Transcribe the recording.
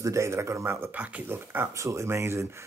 The day that I got them out of the packet looked absolutely amazing.